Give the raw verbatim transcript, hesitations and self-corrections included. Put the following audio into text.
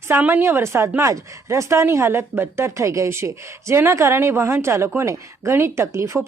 સામાન્ય વરસાદમાં જ રસ્તાની હાલત બદતર થઈ ગઈ છે, જેના કારણે વાહન ચાલકોને ઘણી તકલીફો.